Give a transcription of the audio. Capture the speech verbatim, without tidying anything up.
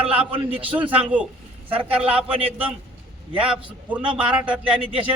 आपण निक्षून सांगू, सरकारला आपण एकदम या पूर्ण महाराष्ट्रातल्या आणि देशात.